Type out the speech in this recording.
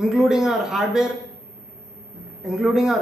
Including our hardware.